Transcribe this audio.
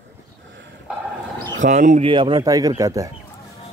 खान मुझे अपना टाइगर कहता है।